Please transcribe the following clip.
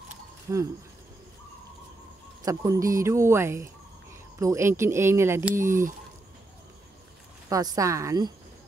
สรรพคุณดีด้วย ปลูกเองกินเองเนี่ยแหละดี ปลอดสาร